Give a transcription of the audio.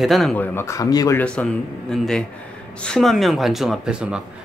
대단한 거예요. 막 감기 걸렸었는데 수만 명 관중 앞에서 막.